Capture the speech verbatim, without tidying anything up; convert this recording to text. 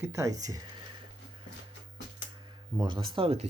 Китайці. Можна ставити.